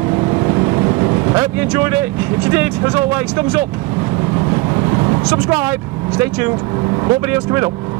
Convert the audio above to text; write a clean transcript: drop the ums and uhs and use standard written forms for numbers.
I hope you enjoyed it. If you did, as always, thumbs up, subscribe, stay tuned, more videos coming up.